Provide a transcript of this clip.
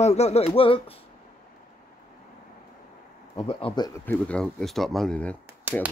No, it works. I bet the people go, they start moaning now. I think I've